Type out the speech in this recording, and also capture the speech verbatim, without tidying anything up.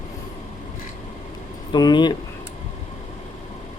ตรงนี้